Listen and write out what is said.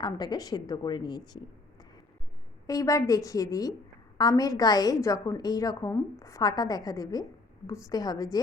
আমটাকে সেদ্ধ করে নিয়েছি। এইবার দেখিয়ে দিই, আমের গায়ে যখন এই রকম ফাটা দেখা দেবে বুঝতে হবে যে।